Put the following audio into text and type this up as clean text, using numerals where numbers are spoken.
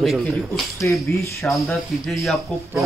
देखिए जी, उससे भी शानदार चीजें ये आपको।